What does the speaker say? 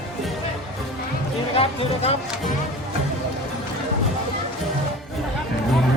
นี่นะครับนี่นะครับ